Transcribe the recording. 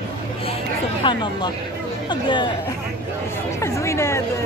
سبحان الله، هاد شحال زوينة هاد.